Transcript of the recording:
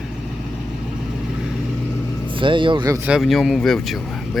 Це я вже все в ньому вивчив. Бо